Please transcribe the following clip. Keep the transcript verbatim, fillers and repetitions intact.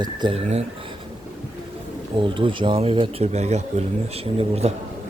Hazretlerinin olduğu cami ve türbegah bölümü. Şimdi burada.